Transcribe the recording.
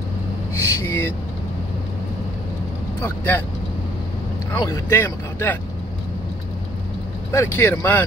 Shit. Fuck that. I don't give a damn about that. Let a kid of mine.